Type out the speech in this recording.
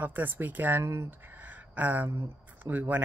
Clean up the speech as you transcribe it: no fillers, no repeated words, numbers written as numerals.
This weekend, we went